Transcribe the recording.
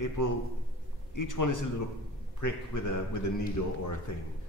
Each one is a little prick with a needle or a thing.